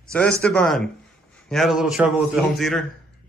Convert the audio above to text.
So Esteban, you had a little trouble with the home theater?